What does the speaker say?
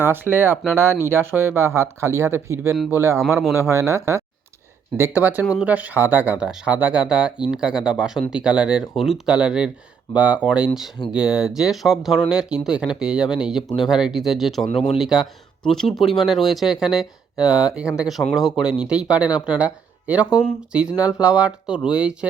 আসলে আপনারা নিরাশ হয়ে বা হাত খালি হাতে ফিরবেন বলে আমার মনে হয় না। দেখতে পাচ্ছেন বন্ধুরা, সাদা গাঁদা, সাদা গাঁদা, ইনকা গাঁদা, বাসন্তী কালারের, হলুদ কালারের বা অরেঞ্জ, যে সব ধরনের কিন্তু এখানে পেয়ে যাবেন। এই যে পুনে ভ্যারাইটিসের যে চন্দ্রমল্লিকা প্রচুর পরিমাণে রয়েছে এখানে, এখান থেকে সংগ্রহ করে নিতেই পারেন আপনারা। এরকম সিজনাল ফ্লাওয়ার তো রয়েছে।